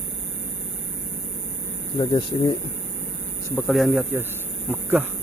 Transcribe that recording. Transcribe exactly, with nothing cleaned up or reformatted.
Gila guys, ini coba kalian lihat guys, megah.